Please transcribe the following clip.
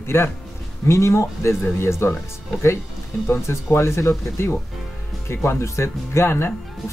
Retirar mínimo desde 10 dólares, ¿ok? Entonces, ¿cuál es el objetivo? Que cuando usted gana,